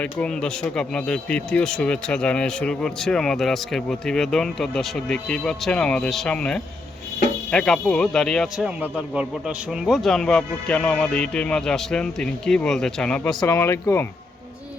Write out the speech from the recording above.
আলাইকুম দর্শক, আপনাদের প্রীতি ও শুভেচ্ছা জানিয়ে শুরু করছি আমাদের আজকের প্রতিবেদন। তো দর্শক দেখতেই পাচ্ছেন আমাদের সামনে এক আপু দাঁড়িয়ে আছে, আমরা তার গল্পটা শুনবো, জানবো আপু কেন আমাদের ইউটিউবের মাঝে আসলেন, তিনি কি বলতে চান। আপু আসসালামু আলাইকুম। জি।